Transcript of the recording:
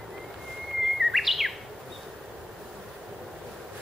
(no speech)